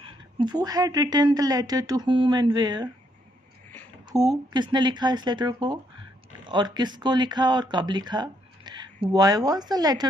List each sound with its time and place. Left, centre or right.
0.0 s speech: centre
4.1 s speech: centre